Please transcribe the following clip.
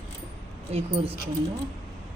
ಇಲ್ಲಿ ಕೂರಿಸ್ಕೊಂಡು.